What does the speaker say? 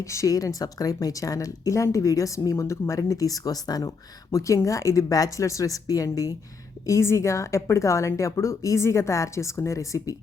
Share and subscribe my channel. ఇలాంటి videos మీ ముందుకు మరిన్ని తీసుకొస్తాను. ముఖ్యంగా ఇది బ్యాచిలర్స్ రెసిపీ అండి. ఈజీగా ఎప్పుడు కావాలంటే అప్పుడు ఈజీగా తయారు చేసుకునే రెసిపీ.